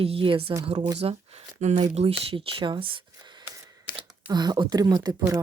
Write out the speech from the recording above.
Є загроза на найближчий час отримати поранення.